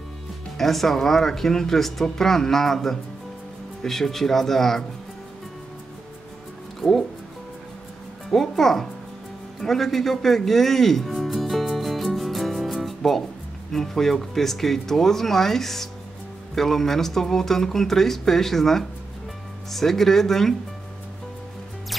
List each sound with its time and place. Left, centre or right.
0.6 s speech: centre
6.8 s speech: centre
8.3 s speech: centre
9.6 s music: centre
13.7 s speech: centre